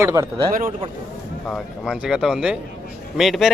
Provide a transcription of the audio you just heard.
ఒకటి పడుతుందా? ఒకటి పడుతుంది. ఓకే, మంచిగా ఉంది. మీ ఇంటి పేరు?